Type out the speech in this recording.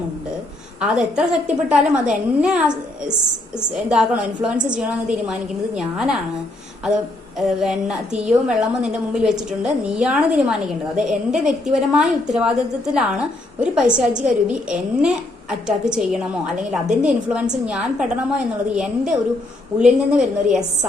ഉണ്ട്. അത് എത്ര ശക്തിപ്പെട്ടാലും അത് എന്നെ ഇതാക്കണോ, ഇൻഫ്ലുവൻസ് ചെയ്യണോ എന്ന് തീരുമാനിക്കുന്നത് ഞാനാണ്. അത് തീയോ വെള്ളമോ നിന്റെ മുമ്പിൽ വെച്ചിട്ടുണ്ട്, നീയാണ് തീരുമാനിക്കേണ്ടത്. അത് എന്റെ വ്യക്തിപരമായ ഉത്തരവാദിത്വത്തിലാണ് ഒരു പൈശാചിക രൂപി എന്നെ അറ്റാക്ക് ചെയ്യണമോ അല്ലെങ്കിൽ അതിന്റെ ഇൻഫ്ലുവൻസിൽ ഞാൻ പെടണമോ എന്നുള്ളത് എന്റെ ഒരു ഉള്ളിൽ നിന്ന് വരുന്ന ഒരു യെസ്.